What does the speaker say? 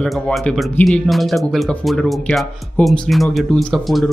Colour का wallpaper भी देखने को मिलता है। गूगल का फोल्डर हो गया, होम स्क्रीन हो गया, टूल्स का फोल्डर।